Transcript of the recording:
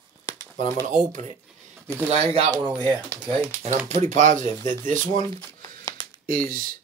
But I'm going to open it because I ain't got one over here, okay? And I'm pretty positive that this one is